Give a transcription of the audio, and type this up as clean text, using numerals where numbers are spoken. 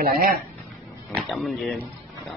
Lại ha. Chấm bên kia.